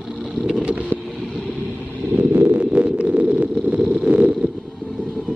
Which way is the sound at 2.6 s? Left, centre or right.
Right.